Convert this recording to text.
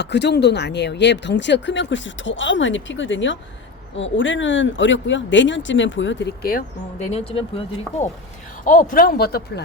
그 정도는 아니에요. 얘 덩치가 크면 클수록 더 많이 피거든요. 올해는 어렵고요. 내년쯤엔 보여드릴게요. 내년쯤엔 보여드리고, Brown Butterfly.